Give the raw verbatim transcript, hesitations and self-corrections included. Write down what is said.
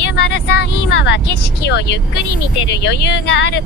ゆまるさん今は景色をゆっくり見てる余裕がある。